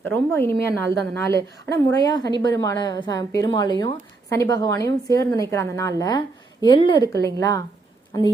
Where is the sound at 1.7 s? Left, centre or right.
Centre.